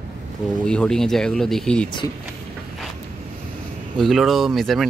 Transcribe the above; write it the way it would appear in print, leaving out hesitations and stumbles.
তো ওই হোর্ডিংয়ের জায়গাগুলো দেখিয়ে দিচ্ছি, ওইগুলোরও মেজারমেন্ট।